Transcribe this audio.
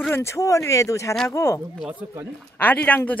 푸른 초원 위에도 자라고 여기 왔을까니? 아리랑도.